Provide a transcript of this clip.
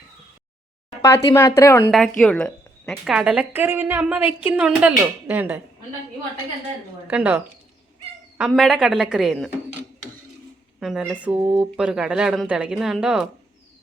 ചപ്പാത്തി മാത്രമേ ഉണ്ടാക്കിയുള്ളൂ. പിന്നെ കടലക്കറി പിന്നെ അമ്മ വെക്കുന്നുണ്ടല്ലോ. വേണ്ടേ, കണ്ടോ അമ്മയുടെ കടലക്കറി എന്ന്. നല്ല സൂപ്പർ കടല കടന്ന് തിളയ്ക്കുന്ന കണ്ടോ.